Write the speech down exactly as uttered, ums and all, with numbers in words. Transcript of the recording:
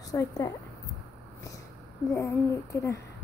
Just like that. Then you're gonna